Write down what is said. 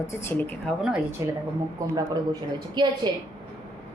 হচ্ছে ছেলেকে খাওয়াবো না। ওই যে ছেলে দেখো মুখ গোমড়া করে বসে রয়েছে। কি আছে?